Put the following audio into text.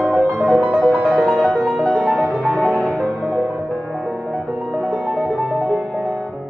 (no speech)